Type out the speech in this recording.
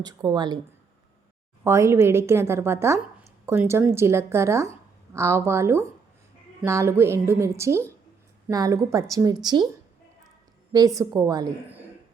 ఉంచుకోవాలి. ఆయిల్ వేడెక్కిన తర్వాత కొంచెం జీలకర్ర, ఆవాలు, 4 ఎండుమిర్చి, 4 పచ్చిమిర్చి వేసుకోవాలి.